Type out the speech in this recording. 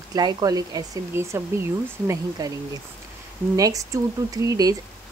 Glycolic acid ये सब भी यूज़ नहीं करेंगे। Next 2 to 3 days.